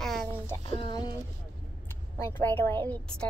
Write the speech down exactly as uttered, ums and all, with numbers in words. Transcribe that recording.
And um, like right away we'd start.